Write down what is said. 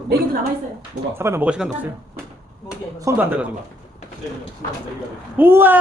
네 개도 남아 있어요. 뭐가? 사발면 먹을 시간도 없어요. 손도 안 대가지고. 우와!